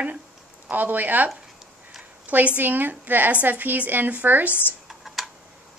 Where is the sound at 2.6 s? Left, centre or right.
Right.